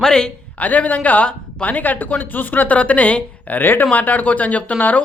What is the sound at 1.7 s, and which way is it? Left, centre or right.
Speech, left.